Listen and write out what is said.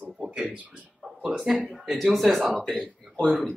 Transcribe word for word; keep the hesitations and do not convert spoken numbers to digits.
をこう定義しました。そうですね。純生産の定義、こういうふうに。